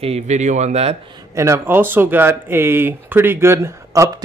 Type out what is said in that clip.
a video on that. And I've also got a pretty good update.